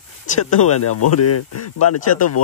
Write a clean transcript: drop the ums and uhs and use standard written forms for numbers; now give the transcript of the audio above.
ဆဲးတိၢ်ဝဲန့ၣ် အဘိဒီး ဘၣ်နဆဲးတိၢ်ဘိ.